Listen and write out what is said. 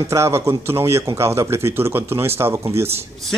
Entrava quando tu não ia com o carro da prefeitura, quando tu não estava com vice?